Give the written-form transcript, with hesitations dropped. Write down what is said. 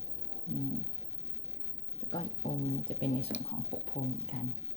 แล้วก็อีกองค์นึงจะเป็นในส่วนของปกโพเหมือนกัน